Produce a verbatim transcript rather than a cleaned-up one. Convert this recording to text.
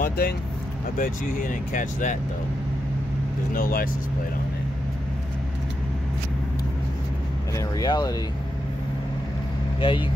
One thing, I bet you he didn't catch that though. There's no license plate on it. And in reality, yeah, you